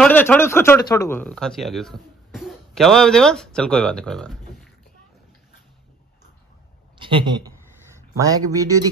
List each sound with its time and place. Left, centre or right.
0.0 s speech: centre
7.0 s a man's voice: centre